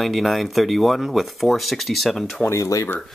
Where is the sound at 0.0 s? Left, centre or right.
Centre.